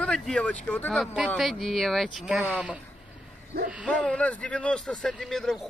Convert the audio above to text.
Это девочка, вот это мама. Вот Это девочка. Мама. Мама у нас 90 сантиметров.